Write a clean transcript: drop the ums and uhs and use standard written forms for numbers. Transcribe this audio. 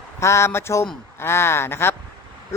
พามาชมนะครับ